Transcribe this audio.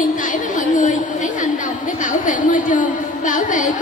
Truyền tải với mọi người hãy hành động để bảo vệ môi trường, bảo vệ.